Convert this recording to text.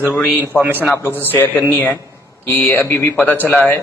ज़रूरी इन्फॉर्मेशन आप लोगों से शेयर करनी है कि अभी भी पता चला है।